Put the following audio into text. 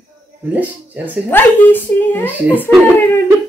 ብለሽ ጨርሰሻል? አይ እሺ። እሺ።